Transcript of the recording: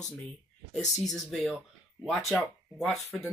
Me. It's Caesarville. Watch out. Watch for the